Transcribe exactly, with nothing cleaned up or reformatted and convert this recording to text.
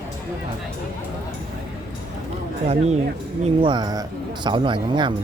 ว่ามีมีงัวสาวหน่อยงามๆ